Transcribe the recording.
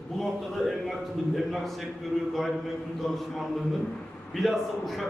Bu noktada emlakçılık, emlak sektörü, gayrimenkul danışmanlığının bilhassa Uşak